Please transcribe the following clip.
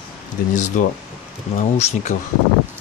Гнездо наушников.